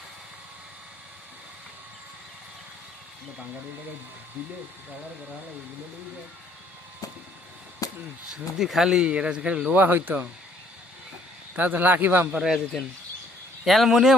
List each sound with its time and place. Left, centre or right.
8.3 s speech: centre
9.0 s a man's voice: right
9.7 s speech: right
11.5 s a man's voice: right
12.4 s a man's voice: centre